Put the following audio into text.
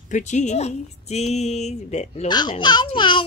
But cheese, cheese, but Lola likes cheese.